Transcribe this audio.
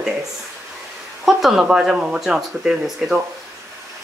です。コットンのバージョンももちろん作ってるんですけど。